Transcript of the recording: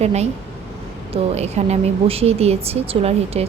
নাই। তো এখানে আমি বসিয়ে দিয়েছি চুলার হিটে।